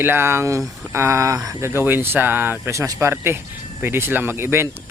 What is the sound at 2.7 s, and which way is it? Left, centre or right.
Speech, right.